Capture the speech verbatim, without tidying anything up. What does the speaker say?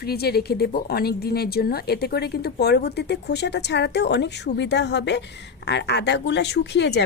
ফ্রিজে রেখে দেবো অনেক দিনের জন্য। এতে করে কিন্তু পরবর্তীতে খোসাটা ছাড়াতেও অনেক সুবিধা হবে আর আদাগুলা শুকিয়ে যাবে।